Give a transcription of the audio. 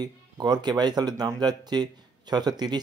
গড় কেবারিস আলুর দাম যাচ্ছে 630।